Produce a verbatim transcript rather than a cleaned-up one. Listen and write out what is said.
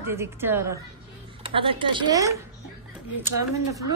دي دكتورة، هذا الكاشير يدفع منه فلوس.